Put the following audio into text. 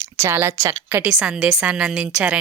చాలా చక్కటి సందేశాన్ని అందించారండి.